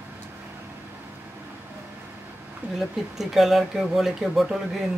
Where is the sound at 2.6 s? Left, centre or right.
Right.